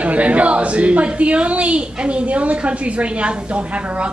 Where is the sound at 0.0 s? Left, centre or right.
Right.